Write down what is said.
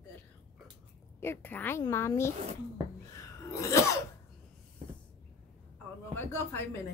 You're crying, Mommy. Oh no, I go 5 minutes.